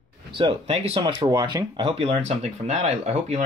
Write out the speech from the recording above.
So, thank you so much for watching. I hope you learned something from that. I hope you learned.